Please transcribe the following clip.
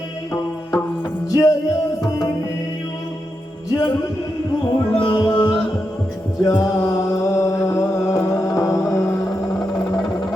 ಜಯ ಸಿರಿಯು ಜಂಗುಳ.